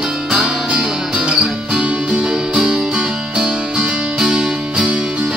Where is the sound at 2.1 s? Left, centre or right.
Centre.